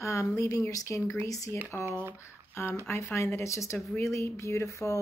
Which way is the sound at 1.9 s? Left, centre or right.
Right.